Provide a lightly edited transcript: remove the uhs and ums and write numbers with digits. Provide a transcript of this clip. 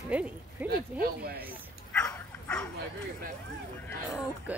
Pretty, pretty babies. Oh, good.